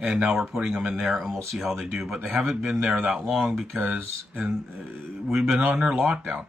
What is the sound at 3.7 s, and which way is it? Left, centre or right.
Speech, right.